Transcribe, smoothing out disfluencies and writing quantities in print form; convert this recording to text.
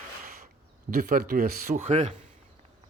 Dyfer tu jest suchy.